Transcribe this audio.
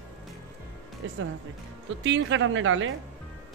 इस तरह से। तो 3 कट हमने डाले।